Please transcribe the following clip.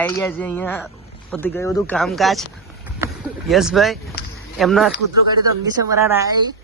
આવી ગયા છે અહીંયા, પતી ગયું બધું કામકાજ. યસ ભાઈ, એમના કૂતરો કાઢી તો અંગીશે મારા રાય.